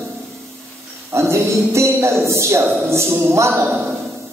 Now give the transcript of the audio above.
Andinin-tena ho fiomanana.